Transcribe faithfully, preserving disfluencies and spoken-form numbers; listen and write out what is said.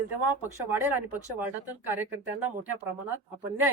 तेव्हा पक्ष वाढेल आणि पक्ष वाढला तर कार्यकर्त्यांना मोठ्या प्रमाणात आपण न्याय.